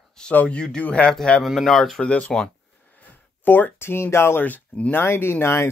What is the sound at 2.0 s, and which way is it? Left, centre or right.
Speech, centre.